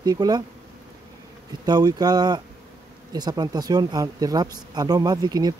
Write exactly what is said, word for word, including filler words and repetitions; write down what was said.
Hortícola. Está ubicada esa plantación de raps a no más de quinientos.